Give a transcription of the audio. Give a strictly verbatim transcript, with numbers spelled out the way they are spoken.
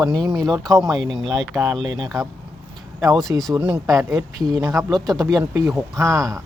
วันนี้มีรถเข้าใหม่หนึ่งรายการเลยนะครับ แอล สี่ศูนย์หนึ่งแปด เอส พี นะครับ รถจดทะเบียนปี หกห้า